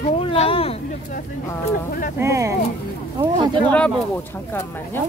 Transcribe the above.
올라. 아, 네. 돌아보고 잠깐만요.